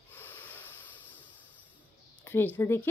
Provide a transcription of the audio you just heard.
फिर से देखिए।